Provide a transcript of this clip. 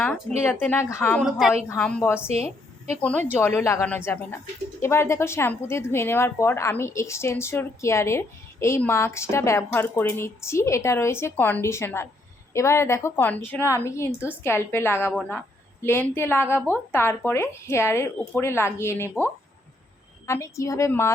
চুলে যাতে না ঘাম হয়, ঘাম বসে, কোনো জলও লাগানো যাবে না। এবার দেখো শ্যাম্পু দিয়ে ধুয়ে নেওয়ার পর আমি এক্সটেনশন কেয়ারের এই মাস্কটা ব্যবহার করে নিচ্ছি। এটা রয়েছে কন্ডিশনার। এবারে দেখো কন্ডিশনার আমি কিন্তু স্ক্যাল্পে লাগাবো না, লেন্থে লাগাবো, তারপরে হেয়ারের উপরে লাগিয়ে নেব। আমি কিভাবে মাস্ক।